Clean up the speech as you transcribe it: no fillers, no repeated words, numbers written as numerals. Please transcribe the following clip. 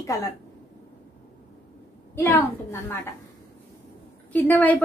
Colour ఇలా ఉంటుందన్నమాట. కింద వైపు.